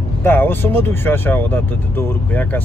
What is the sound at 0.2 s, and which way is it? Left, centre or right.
Speech, centre.